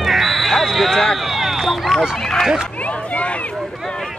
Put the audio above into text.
That was a good tackle.